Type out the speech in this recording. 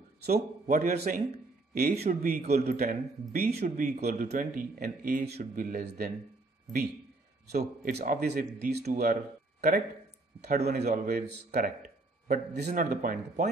So what you are saying, A should be equal to 10, B should be equal to 20, and A should be less than B. So it's obvious if these two are correct, third one is always correct. But this is not the point. The point